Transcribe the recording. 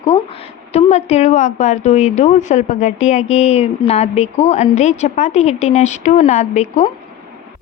ತುಂಬ ತೆಳುವಾಗಬಾರ್ದು, ಇದು ಸ್ವಲ್ಪ ಗಟ್ಟಿಯಾಗಿ ನಾದಬೇಕು, ಅಂದರೆ ಚಪಾತಿ ಹಿಟ್ಟಿನಷ್ಟು ನಾದಬೇಕು.